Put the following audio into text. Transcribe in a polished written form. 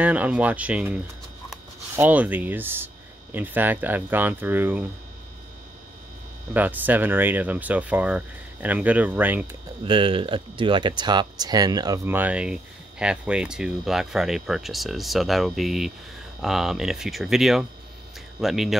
On watching all of these. In fact, I've gone through about 7 or 8 of them so far, and I'm going to rank do like a top 10 of my halfway to Black Friday purchases. So that'll be in a future video. Let me know.